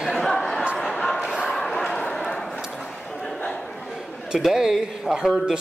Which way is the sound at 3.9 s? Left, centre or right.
Centre.